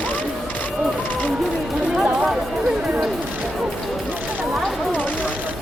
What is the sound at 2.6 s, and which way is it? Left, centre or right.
Chatter, centre.